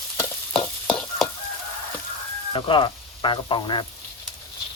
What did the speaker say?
แล้วก็ปลากระป๋องนะครับ